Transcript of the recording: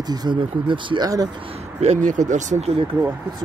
فأنا كنت نفسي أعلم بأني قد أرسلت إليك روح القدس.